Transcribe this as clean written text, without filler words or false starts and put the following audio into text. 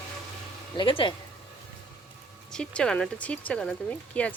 লেগেছে? ছিটছো কেন? একটু ছিটছো কেন তুমি? কি আছে?